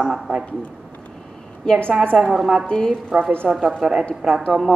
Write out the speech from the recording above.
Selamat pagi. Yang sangat saya hormati Profesor Dr. Edi Pratomo,